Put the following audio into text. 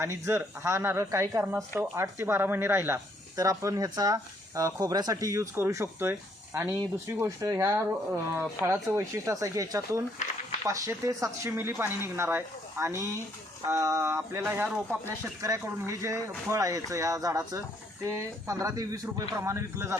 आणि जर हा नारळ काही कारणास्तव 8 ते 12 महिने राहिला तर आपण ह्याचा खोबऱ्यासाठी यूज करू शकतोय. आणि दुसरी गोष्ट, ह्या फळाचं वैशिष्ट्य असं आहे की ह्याच्यातून 500 ते 700 मिली पाणी निघणार आहे. आणि आपल्याला ह्या रोप आपल्या शेतकऱ्याकडून हे जे फळ आहे ह्याचं, ह्या झाडाचं, ते 15 ते 20 रुपये प्रमाणे विकलं जातं.